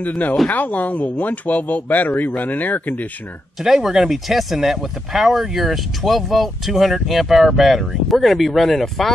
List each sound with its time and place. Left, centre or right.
0.0 s speech: left
3.6 s speech: centre